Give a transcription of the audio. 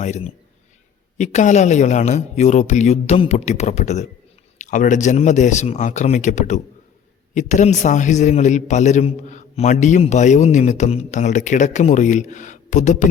ആയിരുന്നു. ഇക്കാലയളവിലാണ് യൂറോപ്പിൽ യുദ്ധം പൊട്ടിപ്പുറപ്പെട്ടത്. അവരുടെ ജന്മദേശം ആക്രമിക്കപ്പെട്ടു. ഇത്തരം സാഹചര്യങ്ങളിൽ പലരും മടിയും ഭയവും നിമിത്തം തങ്ങളുടെ കിടക്കമുറിയിൽ പുതപ്പിന്.